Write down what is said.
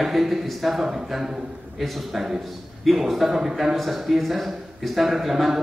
Hay gente que está fabricando esos talleres. Digo, está fabricando esas piezas que están reclamando.